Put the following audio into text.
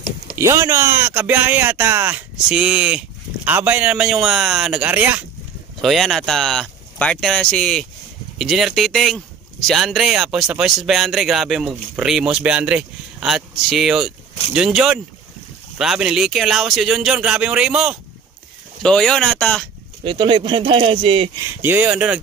Yon mga kabiyahe at si Abay na naman yung nag-arya. So yan at partner na si Engineer Titing, si Andre, pwes na pwes by Andre, grabe mo Rimos by Andre. At si Junjun, grabe niliki yung lawas si Junjun, grabe yung Rimo. So yun at tuloy-tuloy pa rin tayo si Yoyo andun.